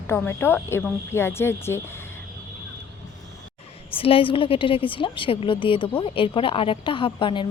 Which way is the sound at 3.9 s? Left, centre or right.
Left.